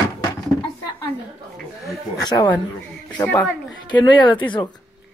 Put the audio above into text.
עכשיו אני. עכשיו אני. עכשיו אני. כן, נו יאללה, תזרוק.